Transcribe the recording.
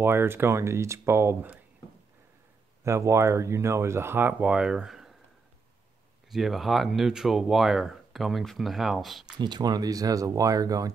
Wires going to each bulb. That wire, you know, is a hot wire, because you have a hot and neutral wire coming from the house. Each one of these has a wire going.